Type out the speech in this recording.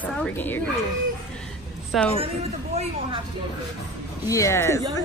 So freaking irritating. So, I mean, with the boy, you won't have to do it. Yes.